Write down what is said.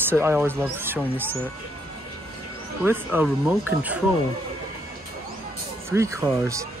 Set, I always love showing this set. With a remote control. 3 cars.